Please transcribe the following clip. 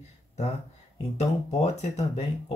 tá? Então pode ser também.